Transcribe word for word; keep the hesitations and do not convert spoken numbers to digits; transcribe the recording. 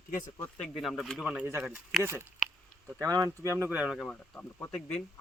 ঠিক আছে? প্রত্যেক দিন আমরা ভিডিও বানাই এই জায়গাটি, ঠিক আছে? তো ক্যামেরাম্যান, তুমি এমনি করে ক্যামেরা। তো আমরা প্রত্যেক দিন।